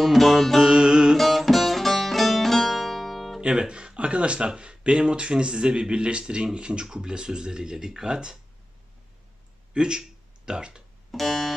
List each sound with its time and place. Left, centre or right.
0.0 s music: centre
0.6 s music: centre
1.1 s music: centre
3.3 s speech: right
9.8 s speech: centre
11.1 s music: centre